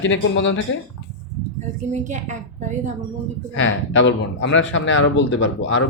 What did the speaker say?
অ্যালকিনে কোন বন্ধন থাকে? অ্যালকিনে কি একবারই ডাবল বন্ড থাকতে পারে? হ্যাঁ, ডাবল বন্ড। আমরা সামনে আরো বলতে পারবো, আরো।